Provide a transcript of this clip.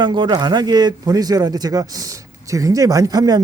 거를 안 하게 보내주세요라는데 제가 굉장히 많이 판매합니다.